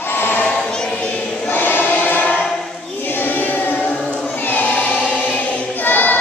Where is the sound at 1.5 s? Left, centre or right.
Left.